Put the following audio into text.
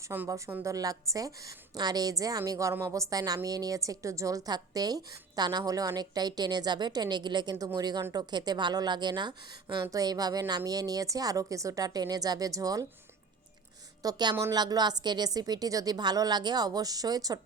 সম্ভব সুন্দর লাগছে। আর এই যে আমি গরম অবস্থায় নামিয়ে নিয়েছি একটু ঝোল থাকতেই, তা না হলে অনেকটাই টেনে যাবে, টেনে গেলে কিন্তু মুড়িঘণ্ট খেতে ভালো লাগে না। তো এইভাবে নামিয়ে নিয়েছি, আরও কিছুটা টেনে যাবে ঝোল। তো কেমন লাগলো আজকের রেসিপিটি? যদি ভালো লাগে অবশ্যই ছোট্ট।